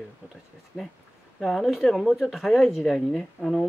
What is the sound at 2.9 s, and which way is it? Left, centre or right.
Speech, centre.